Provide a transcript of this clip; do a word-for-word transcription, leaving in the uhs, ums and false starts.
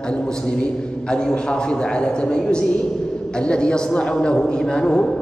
المسلم أن يحافظ على تميزه الذي يصنع له إيمانه.